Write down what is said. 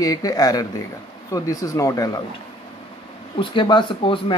एक एरर देगा। So this is not allowed. उसके बाद सपोज मैं